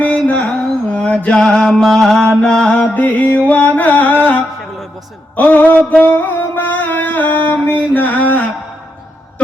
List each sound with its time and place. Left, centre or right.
0.0 s music: left
0.9 s mantra: left; by 2.2 s centre
2.4 s music: centre
5.4 s a sound: left